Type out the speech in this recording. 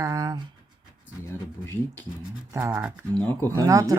I arbuziki. Tak. No kochani, No.